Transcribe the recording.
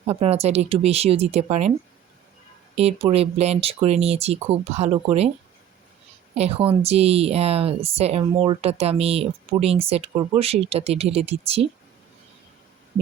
আপনারা চাইলে একটু বেশিও দিতে পারেন। এরপরে ব্লেন্ড করে নিয়েছি খুব ভালো করে। এখন যেই মোল্ডটাতে আমি পুডিং সেট করব সেইটাতে ঢেলে দিচ্ছি।